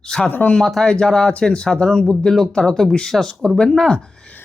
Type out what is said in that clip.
সাধারণ মাথায় যারা আছেন, সাধারণ বুদ্ধির লোক, তারা তো বিশ্বাস করবেন না।